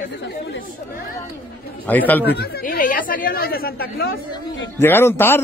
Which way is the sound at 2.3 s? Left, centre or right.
Left.